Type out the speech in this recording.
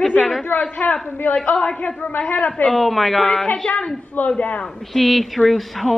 He would throw his head up and be like, oh, I can't throw my head up. And Oh my gosh. Put his head down and slow down. He threw so